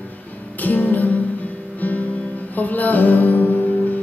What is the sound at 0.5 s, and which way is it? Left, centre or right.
Music, left.